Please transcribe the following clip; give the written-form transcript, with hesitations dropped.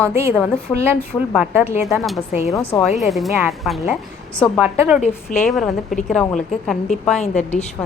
வந்து இதை வந்து full and full பட்டர்லேயே தான் நம்ம செய்கிறோம். ஸோ ஆயில் எதுவுமே ஆட் பண்ணல. ஸோ பட்டருடைய ஃப்ளேவர் வந்து பிடிக்கிறவங்களுக்கு கண்டிப்பாக இந்த டிஷ்.